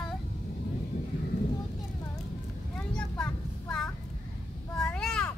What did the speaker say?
មួយទៀតមើលខ្ញុំយកពណ៌ red។